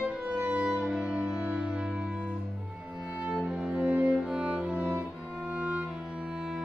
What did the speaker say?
(no speech)